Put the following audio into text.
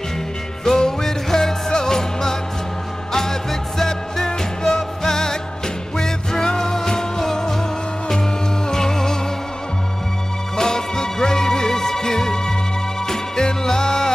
Though it hurts so much, I've accepted the fact we're through. 'Cause the greatest gift in life.